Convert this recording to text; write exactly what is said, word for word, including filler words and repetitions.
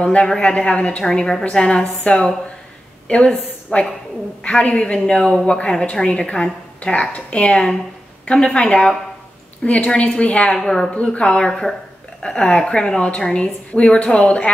Never had to have an attorney represent us. So it was like, how do you even know what kind of attorney to contact? And come to find out, the attorneys we had were blue collar uh, criminal attorneys. We were told